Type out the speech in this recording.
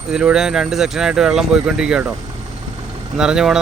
ഇതിലൂടെ രണ്ട് സെക്ഷനായിട്ട് വെള്ളം പോയിക്കൊണ്ടിരിക്കുക കേട്ടോ. നിറഞ്ഞു പോണ.